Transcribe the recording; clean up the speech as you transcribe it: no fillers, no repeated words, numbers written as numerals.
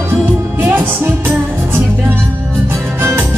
Эту песню про тебя.